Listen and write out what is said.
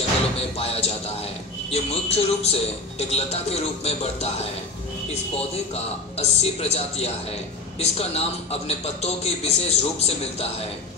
जंगलों में पाया जाता है। ये मुख्य रूप से एक लता के रूप में बढ़ता है। इस पौधे का 80 प्रजातियां हैं। इसका नाम अपने पत्तों के विशेष रूप से मिलता है।